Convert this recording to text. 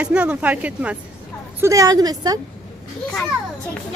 Alın, fark etmez. Sude yardım etsen. Çekil.